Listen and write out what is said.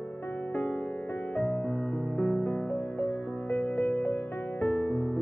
(no speech)